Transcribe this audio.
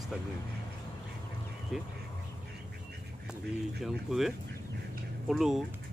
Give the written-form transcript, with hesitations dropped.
Istana. Okey. Jadi jangan lupa ya, follow.